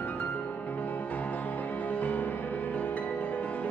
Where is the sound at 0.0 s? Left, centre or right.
Left.